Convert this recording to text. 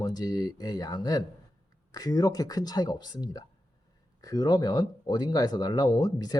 미세먼지의 양은 그렇게 큰 차이가 없습니다. 그러면 어딘가에서 날라온 미세